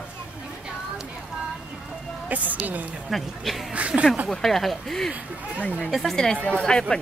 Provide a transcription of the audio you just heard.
よし、いいね。何？早い早い。何何？いや、刺してないですよ、まだ。あ、やっぱり。